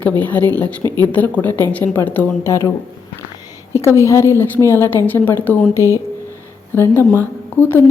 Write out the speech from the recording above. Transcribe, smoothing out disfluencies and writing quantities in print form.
ఇక విహారీ లక్ష్మి ఇద్దరు కూడా టెన్షన్ పడుతూ ఉంటారు. ఇక విహారీ లక్ష్మి అలా టెన్షన్ పడుతూ ఉంటే, రండమ్మా కూతుర్ని.